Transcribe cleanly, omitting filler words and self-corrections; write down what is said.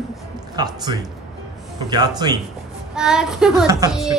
熱い。時熱い。あー、気持ちいい。